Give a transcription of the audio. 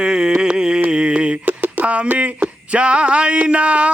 আমি চাই না।